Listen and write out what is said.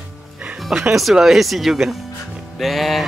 Orang Sulawesi juga. Deh.